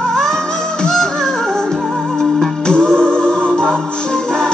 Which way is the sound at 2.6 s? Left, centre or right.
Centre.